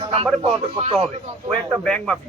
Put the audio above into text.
নাম্বারে পদত্যাগ করতে হবে। ওই একটা ব্যাংক মাফিয়া।